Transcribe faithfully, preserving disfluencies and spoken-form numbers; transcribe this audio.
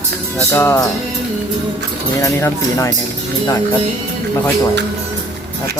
แล้วก็ นี่อันนี้ทำสีหน่อยหนึ่งนิดหน่อยก็ไม่ค่อยสวย แล้วก็